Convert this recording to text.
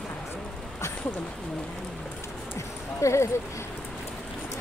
Aso. Gamit mo yan.